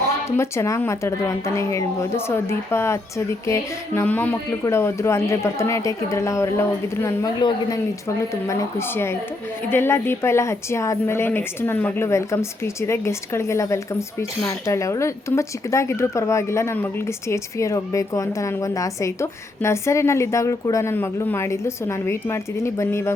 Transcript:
ತುಂಬ ಚೆನ್ನಾಗಿ ಮಾತಾಡಿದ್ರು ಅಂತಲೇ ಹೇಳ್ಬೋದು. ಸೊ ದೀಪ ಹಚ್ಚೋದಕ್ಕೆ ನಮ್ಮ ಮಕ್ಕಳು ಕೂಡ ಹೋದರು. ಅಂದರೆ ಭರತನಾಟ್ಯಕ್ಕೆ ಇದ್ರಲ್ಲ, ಅವರೆಲ್ಲ ಹೋಗಿದ್ರು. ನನ್ನ ಮಗಳು ಹೋಗಿದ್ದು ನಂಗೆ ನಿಜವಾಗ್ಲೂ ತುಂಬಾ ಖುಷಿ ಆಯಿತು. ಇದೆಲ್ಲ ದೀಪ ಎಲ್ಲ ಹಚ್ಚಿ ಆದಮೇಲೆ ನೆಕ್ಸ್ಟ್ ನನ್ನ ಮಗಳು welcome speech ಇದೆ. ಗೆಸ್ಟ್ಗಳಿಗೆಲ್ಲ welcome speech ಮಾಡ್ತಾಳೆ ಅವಳು. ತುಂಬ ಚಿಕ್ಕದಾಗಿದ್ದರೂ ಪರವಾಗಿಲ್ಲ, ನನ್ನ ಮಗಳಿಗೆ ಸ್ಟೇಜ್ ಫಿಯರ್ ಹೋಗಬೇಕು ಅಂತ ನನಗೊಂದು ಆಸೆ ಇತ್ತು. ನರ್ಸರಿನಲ್ಲಿದ್ದಾಗಲೂ ಕೂಡ ನನ್ನ ಮಗಳು ಮಾಡಿದ್ಲು. ಸೊ ನಾನು ವೆಯ್ಟ್ ಮಾಡ್ತಿದ್ದೀನಿ, ಬನ್ನಿ ಇವಾಗ.